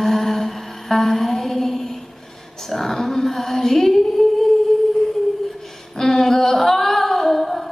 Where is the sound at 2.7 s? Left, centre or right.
Centre.